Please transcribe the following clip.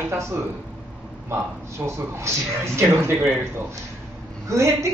多数、まあ少数かもしれないですけど、来てくれる人、普遍的。